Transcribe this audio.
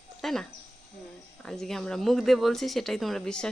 তাই না? আজকে আমরা মুখ দিয়ে বলছি, সেটাই তোমরা বিশ্বাস।